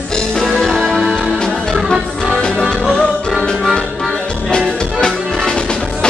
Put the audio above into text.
(no speech)